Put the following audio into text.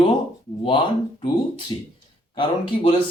1 2 3। কারণ কি বলেছে?